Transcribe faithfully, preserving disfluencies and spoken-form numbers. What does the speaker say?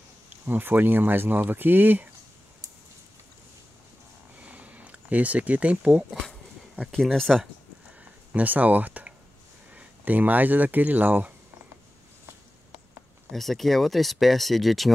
Uma folhinha mais nova aqui. Esse aqui tem pouco aqui nessa, nessa horta. Tem mais é daquele lá, ó. Essa aqui é outra espécie de tinhó.